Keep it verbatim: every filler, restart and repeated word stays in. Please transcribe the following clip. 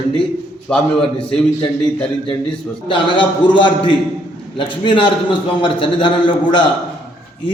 స్వామివారిని సేవించండి, తరించండి. స్వస్థ అనగా పూర్వార్ధి లక్ష్మీనరసింహస్వామి వారి సన్నిధానంలో కూడా.